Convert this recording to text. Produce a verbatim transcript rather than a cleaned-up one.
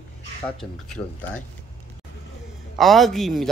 사 점 일 킬로그램입니다. 아귀입니다.